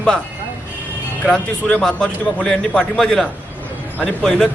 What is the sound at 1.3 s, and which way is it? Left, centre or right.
A man's voice, centre.